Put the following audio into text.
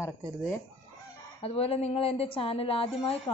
മറക്കരുത്. അതുപോലെ നിങ്ങൾ എന്റെ ചാനൽ ആദ്യമായി